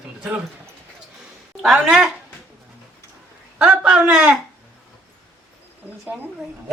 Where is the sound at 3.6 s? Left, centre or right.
Centre.